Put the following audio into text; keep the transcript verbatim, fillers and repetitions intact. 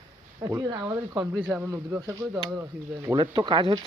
হ্যাঁ, ঠিক আছে, আমাদের কমপ্লিট, আমরা নদীর ব্যবসা করি তো আমাদের অসুবিধা নেই। পোলের তো কাজ হচ্ছে।